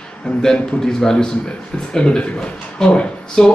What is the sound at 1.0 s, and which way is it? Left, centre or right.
A man's voice, centre.